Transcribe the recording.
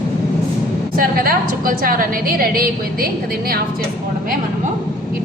చూసారు కదా, చుక్కల చారు అనేది రెడీ అయిపోయింది. ఇంకా దీన్ని ఆఫ్ చేసుకోవడమే మనము.